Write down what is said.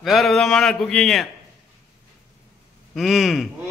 வேற விதமான குக்கிங்கு.